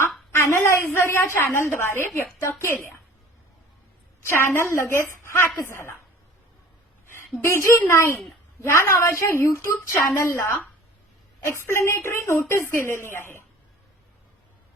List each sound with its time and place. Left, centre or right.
0.3 s a woman's voice: left
4.3 s a woman's voice: left
7.4 s a woman's voice: left